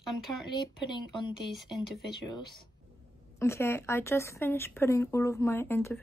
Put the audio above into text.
I'm currently putting on these individuals. Okay, I just finished putting all of my individuals.